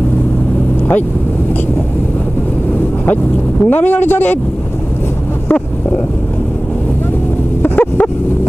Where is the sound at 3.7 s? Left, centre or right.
Left.